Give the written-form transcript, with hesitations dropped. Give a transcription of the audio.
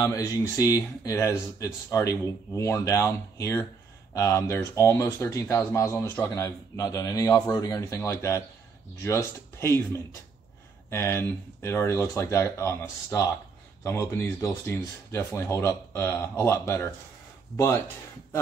As you can see, it's already worn down here. There's almost 13,000 miles on this truck, and I've not done any off-roading or anything like that, just pavement. And it already looks like that on the stock. So I'm hoping these Bilsteins definitely hold up a lot better. But